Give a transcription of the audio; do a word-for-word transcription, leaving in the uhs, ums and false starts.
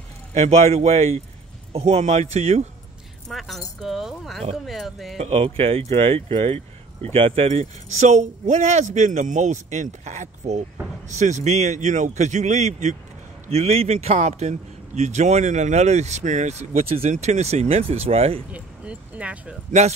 And by the way, who am I to you? My uncle, my Uncle Melvin. Okay, great, great. We got that in. So what has been the most impactful since being, you know, because you leave, you, you leave in Compton, you join in another experience, which is in Tennessee, Memphis, right? Yeah, Nashville. Nashville.